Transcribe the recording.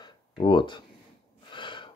Вот.